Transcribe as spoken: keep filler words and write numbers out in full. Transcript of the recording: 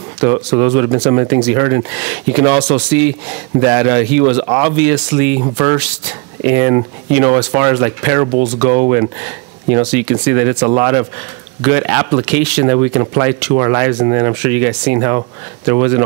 So, so those would have been some of the things he heard. And you can also see that uh, he was obviously versed in, you know, as far as like parables go. And, you know, so you can see that it's a lot of good application that we can apply to our lives. And then I'm sure you guys seen how there wasn't